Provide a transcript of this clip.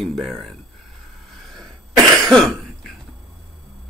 Baron.